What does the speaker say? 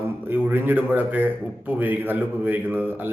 ഈ ഉഴിഞ്ഞിടുമ്പോഴൊക്കെ ഉപ്പ് ഉപയോഗിക്കും, കല്ലുപ്പ് ഉപയോഗിക്കുന്നത്.